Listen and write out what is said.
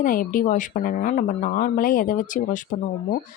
நான் எப்படி வாஷ் பண்ணேன்னா, நம்ம நார்மலாக எதை வச்சு வாஷ் பண்ணுவோமோ.